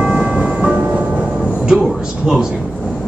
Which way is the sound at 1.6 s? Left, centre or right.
Centre.